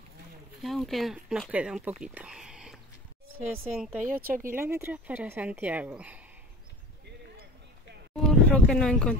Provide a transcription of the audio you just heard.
Y aunque nos queda un poquito. 68 kilómetros para Santiago. Burro que nos encontramos.